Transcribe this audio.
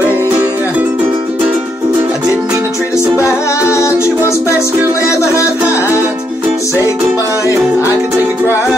I didn't mean to treat her so bad. She was the best girl I ever have had. Say goodbye, I can take a cry.